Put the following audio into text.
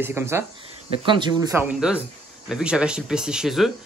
PC comme ça. Mais quand j'ai voulu faire Windows, bah, vu que j'avais acheté le PC chez eux,